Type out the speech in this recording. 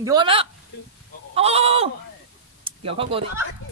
โยนแล้ว โอ้ เกี่ยวเข้าโกดิ